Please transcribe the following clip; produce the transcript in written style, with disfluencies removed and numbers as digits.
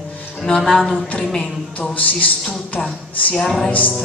Non ha nutrimento, si stuta, si arresta.